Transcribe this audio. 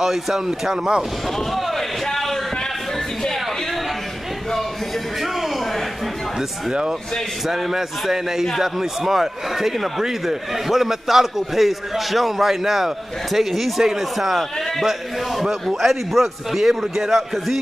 Oh, he's telling him to count him out. This, you know, Sammy Masters saying that he's definitely smart, taking a breather. What a methodical pace shown right now. He's taking his time, but will Eddie Brooks be able to get up? Because he